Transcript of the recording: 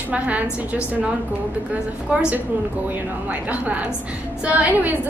My hands, it just do not go, because of course it won't go, you know, my dumb ass. So anyways,